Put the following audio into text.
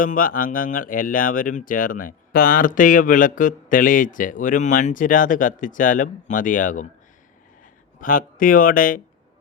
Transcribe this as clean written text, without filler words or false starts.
കുടുംബ അംഗങ്ങൾ എല്ലാവരും ചേർന്ന് കാർത്തിക വിളക്ക് തെളിയിച്ച് ഒരു മൺചിരാത് കത്തിച്ചാലും മതിയാകും. ഭക്തിയോടെ.